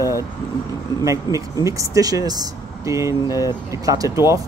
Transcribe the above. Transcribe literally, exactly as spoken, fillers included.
Mixed Dishes, den, äh, die Platte Dorf.